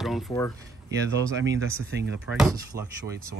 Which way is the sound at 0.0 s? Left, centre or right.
Centre.